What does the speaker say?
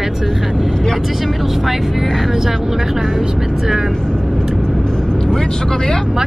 Ja. Het is inmiddels 5 uur en we zijn onderweg naar huis met Hoe heet ze ook alweer?